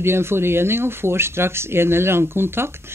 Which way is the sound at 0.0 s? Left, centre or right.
Right.